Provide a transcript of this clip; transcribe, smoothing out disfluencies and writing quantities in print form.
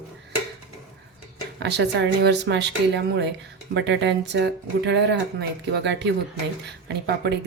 अशा चाळणीवर स्मॅश केल्यामुळे बटाट्यांच्या गुठळ्या राहत नाहीत किंवा गाठी होत नाहीत आणि पापड.